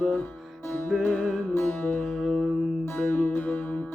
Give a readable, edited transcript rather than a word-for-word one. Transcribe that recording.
Ben olan, ben olan.